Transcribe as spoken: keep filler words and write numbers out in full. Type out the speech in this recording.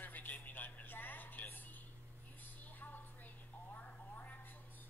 Movie gave me nightmares when I was a kid. You see how it's rated R? R actually.